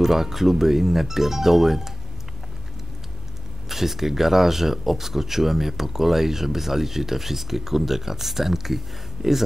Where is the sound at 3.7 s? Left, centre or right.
Centre.